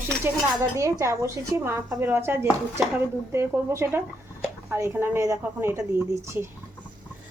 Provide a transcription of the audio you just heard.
বসিয়েছি এখানে আদা দিয়ে চা বসিয়েছি, মা খাবে রচা, যে দুধ চা খাবে দুধ দিয়ে করবো সেটা। আর এখানে আমি দেখো এখন এটা দিয়ে দিচ্ছি।